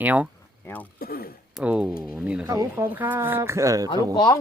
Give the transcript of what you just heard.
แอว แอว โอ้ นี่นะครับ ครับผม ขอบคุณครับ เออ ครับผม ลุงกอง